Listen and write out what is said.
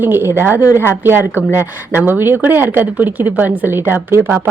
ஏதாவது ஒரு ஹாப்பியாக இருக்கும்ல, நம்ம வீடியோ கூட யாருக்காவது பிடிக்குதுப்பான்னு சொல்லிட்டு அப்படியே பாப்பா.